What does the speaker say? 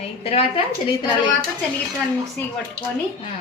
తర్వాత శనగిత్తనాలు మిక్సీకి పట్టుకొని.